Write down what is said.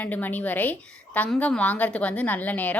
மணி வரை தங்கம் வாங்குறதுக்கு வந்து நல்ல நேரம்.